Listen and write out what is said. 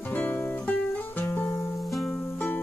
(no speech)